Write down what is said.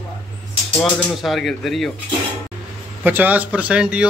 स्वाद अनुसार गिर दे रही हो। 50% यो।